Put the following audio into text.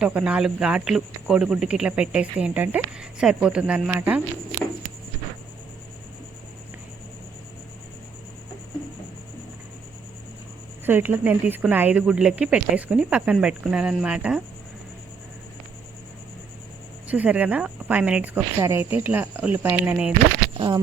ఒక 4 ఘాట్లు కోడిగుడ్డుకి ఇట్లా పెట్టేస్తే ఏంటంటే సరిపోతుందన్నమాట. సో ఇట్లా నేను తీసుకున్న 5 గుడ్లకి పెట్టేసుకుని పక్కన పెట్టుకున్నాను అనమాట. చూసారు కదా, 5 మినిట్స్కి ఒకసారి అయితే ఇట్లా ఉల్లిపాయలు అనేది.